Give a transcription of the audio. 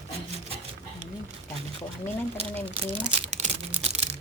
Amin. Dami ko aminan talaga na himas.